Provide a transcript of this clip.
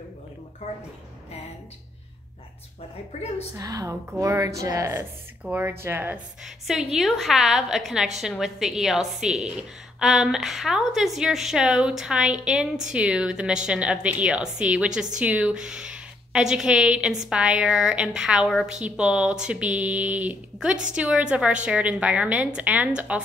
William McCartney, and that's what I produced. Oh, gorgeous, gorgeous. So you have a connection with the ELC. How does your show tie into the mission of the ELC, which is to educate, inspire, empower people to be good stewards of our shared environment and also